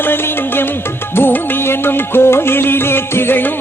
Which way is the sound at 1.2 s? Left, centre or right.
Left.